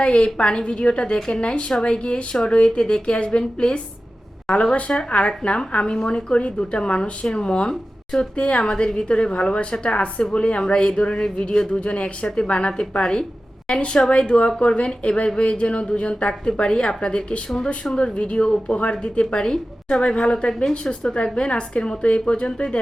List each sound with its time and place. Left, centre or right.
0.0 s a woman's voice: left
7.7 s a woman's voice: centre
8.4 s a woman's voice: left
20.7 s a woman's voice: centre